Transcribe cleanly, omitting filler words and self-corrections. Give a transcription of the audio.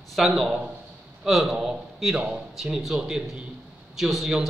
3楼、2楼、1楼，请你坐电梯，就是用。